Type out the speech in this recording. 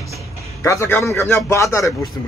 Κάτσε να κάνουμε καμιά μπάτα, ρε πούστη μου.